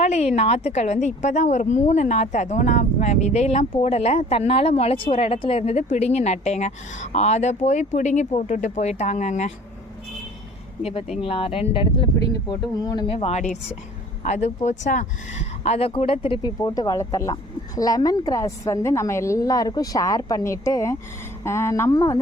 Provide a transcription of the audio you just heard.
தக்காளி நாற்றுக்கள் வந்து இப்போ தான் ஒரு 3 நாற்று, அதுவும் நான் விதையெல்லாம் போடலை, தன்னால் முளைச்சி ஒரு இடத்துல இருந்தது, பிடுங்கி நட்டேங்க. அதை போய் பிடுங்கி போட்டுட்டு போயிட்டாங்கங்க. இங்கே பார்த்தீங்களா, 2 இடத்துல பிடுங்கி போட்டு 3மே வாடிடுச்சு. அது போச்சா, அதை கூட திருப்பி போட்டு வளர்த்தரலாம். லெமன் கிராஸ் வந்து நம்ம எல்லாருக்கும் ஷேர் பண்ணிவிட்டு நம்ம வந்து.